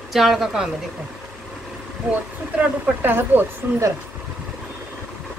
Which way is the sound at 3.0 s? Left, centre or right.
Right.